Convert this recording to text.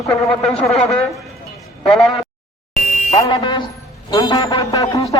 মধ্যেই শুরু হবে। বাংলাদেশ হিন্দু, বৌদ্ধ, খ্রিস্টান।